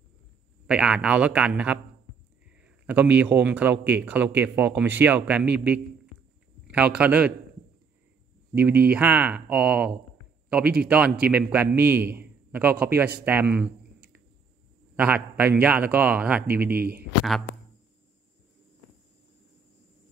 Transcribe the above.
ไปอ่านเอาแล้วกันนะครับ แล้วก็มี Home Karaoke Karaoke for Commercial Grammy Big L Color DVD 5 All Dolby Digital GMM Grammy แล้วก็ Copyright Stamp รหัสใบอนุญาตแล้วก็รหัส DVD นะครับ